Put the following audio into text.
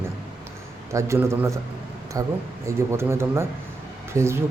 না, তার জন্য তোমরা থাকো। এই যে প্রথমে তোমরা ফেসবুক।